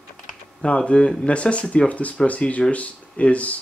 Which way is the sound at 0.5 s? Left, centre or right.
Left.